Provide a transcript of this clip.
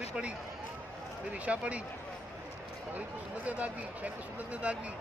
पढ़ी, फिर ईशा पढ़ी, मगरिब की सुन्नत अदा की, इशा की सुन्नत अदा की।